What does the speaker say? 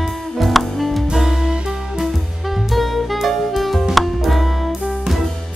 (no speech)